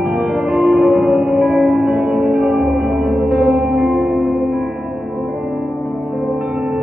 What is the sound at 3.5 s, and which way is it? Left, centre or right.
Music, right.